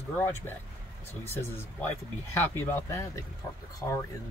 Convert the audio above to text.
Garage back. So he says his wife will be happy about that. They can park their car in